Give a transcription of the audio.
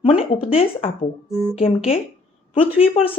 મને ઉપદેશ આપો, કેમ કે પૃથ્વી પર.